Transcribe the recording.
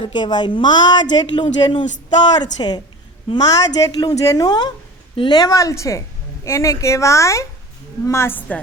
કહેવાય. માં જેટલું જેનું સ્તર છે, માં જેટલું જેનું લેવલ છે, એને કહેવાય માસ્તર.